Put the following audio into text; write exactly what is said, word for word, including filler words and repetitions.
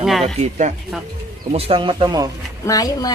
Makakita. Kumusta ang mata mo? Maayo man.